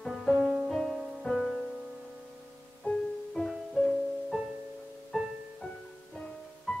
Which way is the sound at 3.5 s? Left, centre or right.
Centre.